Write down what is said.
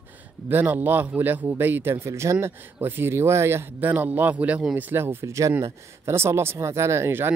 بنى الله له بيتا في الجنة، وفي رواية بنى الله له مثله في الجنة. فنسأل الله سبحانه وتعالى أن يجعلنا.